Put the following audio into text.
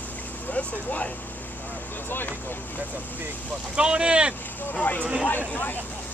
That's a what? That's a big fucking. I'm going in!